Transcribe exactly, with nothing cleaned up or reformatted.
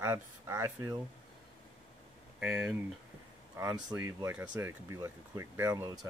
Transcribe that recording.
I, I feel. And honestly, like I said, it could be like a quick download time.